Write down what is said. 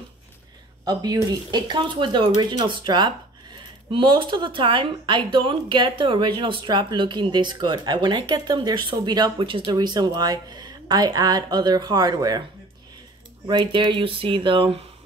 A beauty. It comes with the original strap. Most of the time, I don't get the original strap looking this good. When I get them, they're so beat up, which is the reason why I add other hardware. Right there, you see the